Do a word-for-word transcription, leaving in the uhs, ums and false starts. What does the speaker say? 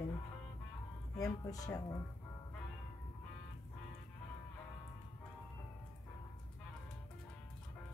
Ayan po siya, oh.